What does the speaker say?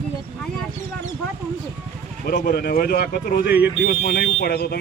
અહીંયા આટલી વાર ઊભા તો નથી. બરોબર. અને હવે જો આ કચરો છે એ એક દિવસમાં નહીં ઉપાડે તો તમે.